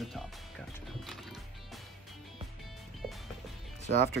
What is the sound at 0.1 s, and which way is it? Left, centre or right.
Music, centre.